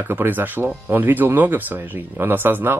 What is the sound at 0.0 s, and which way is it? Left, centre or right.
Speech, right.